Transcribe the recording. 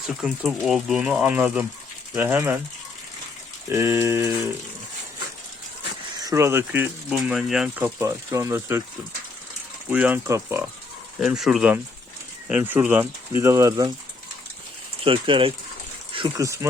Sıkıntı olduğunu anladım ve hemen şuradaki bulunan yan kapağı şu anda söktüm. Bu yan kapağı hem şuradan hem şuradan vidalardan sökerek şu kısmı.